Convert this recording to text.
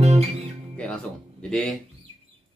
Oke, langsung. Jadi.